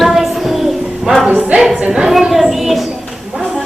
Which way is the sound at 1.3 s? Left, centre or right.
Right.